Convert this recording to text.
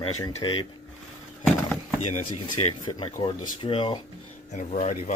Measuring tape. And as you can see, I can fit my cordless drill and a variety of